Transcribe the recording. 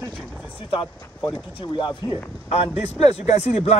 Kitchen is a sit out for the kitchen we have here. And this place, you can see the blind.